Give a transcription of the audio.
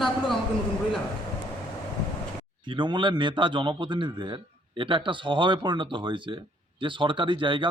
না খুলুক, আমাকে নতুন করেই লাগাতে হবে। তৃণমূলের নেতা জনপ্রতিনিধিদের এটা একটা স্বভাবে পরিণত হয়েছে যে সরকারি জায়গা।